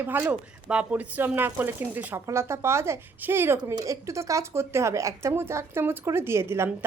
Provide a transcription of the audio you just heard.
ভালো বা পরিশ্রম না করলে কিন্তু সফলতা পাওয়া যায়, সেই রকমই একটু তো কাজ করতে হবে। এক চামচ এক চামচ করে দিয়ে দিলাম।